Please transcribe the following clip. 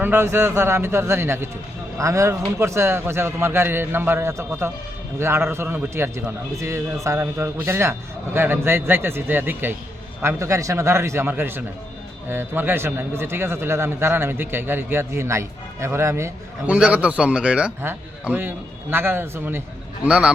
ঘটনাটা হয়েছে স্যার, আমি তো আর জানি না কিছু। আমি আর ফোন করছে, কইছে তোমার গাড়ির নাম্বার এত কত? আমি বলছি 1894 TR 01। আমি বলছি স্যার, আমি তো আর জানি না, তো গাড়িটা আমি যাইতেছি, যাই দেখাই। আমি তো গাড়ির সামনে দাঁড়া রয়েছি, আমার গাড়ির সামনে, তোমার গাড়ির সামনে। আমি বলছি ঠিক আছে, তাহলে আমি দাঁড়ান, আমি দেখাই। গাড়ি গিয়া দিয়ে নাই। এরপরে আমি কোন জায়গাতে আছো আপনার গাড়িটা? হ্যাঁ, ওই নাগা মানে। না না।